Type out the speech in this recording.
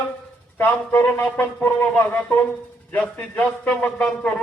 काम करून आपण पूर्व भागातून जास्तीत जास्त मतदान करू.